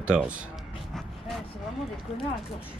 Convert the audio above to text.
14. Ouais, c'est vraiment des connards avec leur.